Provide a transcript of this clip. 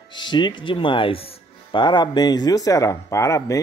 Chique demais. Parabéns, viu, Ceará? Parabéns.